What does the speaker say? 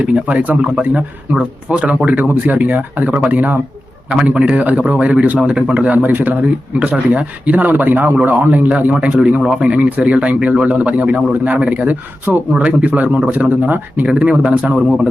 இருப்பீங்க. For example வந்து பார்த்தீங்கன்னா, உங்களோட போஸ்ட் எல்லாம் போட்டுக்கிட்டு ரொம்ப பிஸியாக இருப்பீங்க. அதுக்கப்புறம் பார்த்தீங்கன்னா கமெண்டிங் பண்ணிட்டு, அதுக்கப்புறம் வைரல் வீடியோஸ்லாம் வந்து ட்ரெண்ட் பண்ணுறது, அந்த மாதிரி விஷயத்துல வந்து இன்ட்ரெஸ்ட்டாக இருப்பீங்க. இதனால வந்து பார்த்தீங்கன்னா உங்களோட ஆன்லைனில் அதிகமாக டைம் செலவிடுவீங்க. உங்களோட offline, I mean, real time, real world வந்து பார்த்தீங்க அப்படின்னா உங்களுக்கு நேரமே கிடைக்காது. ஸோ உங்களோட லைஃப் பீஸ்ஃபுல்லாக இருக்கணுன்ற பட்சத்தில் வந்து நீங்கள் ரெண்டுமே வந்து பேலன்ஸான ஒரு மூவ் பண்ணுறது.